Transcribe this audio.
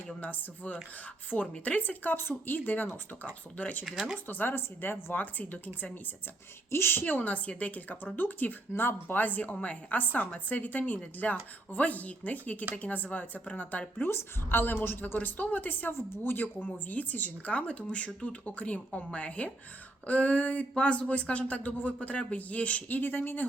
Є у нас в формі 30 капсул і 90 капсул. До речі, 90 зараз йде в акції до кінця місяця. І ще у нас є декілька продуктів на базі омеги. А саме це вітаміни для вагітних, які так і називаються Пренаталь Плюс, але можуть використовуватися в будь-якому віці жінками, тому що тут, окрім омеги, базової, скажімо так, добової потреби, є ще і вітаміни.